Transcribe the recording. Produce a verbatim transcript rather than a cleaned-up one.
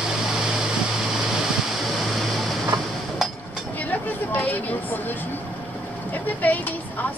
You look at the babies. If the babies are